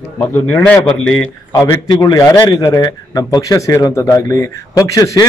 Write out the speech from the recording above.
ಮೊದಲು ನಿರ್ಣಯ ಬರಲಿ, ಆ ವ್ಯಕ್ತಿಗಳು ಯಾರ್ಯಾರಿದ್ದಾರೆ ನಮ್ಮ ಪಕ್ಷ ಸೇರುವಂಥದ್ದಾಗಲಿ, ಪಕ್ಷ.